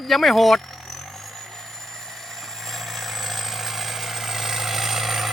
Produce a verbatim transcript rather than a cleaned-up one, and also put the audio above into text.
ยังไม่โหด